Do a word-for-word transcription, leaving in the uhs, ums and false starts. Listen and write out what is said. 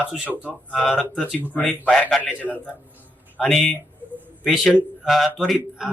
वाचू शकतो अ, रक्ताची गुठळी बाहेर काढल्याच्या नंतर आणि पेशंट त्वरित.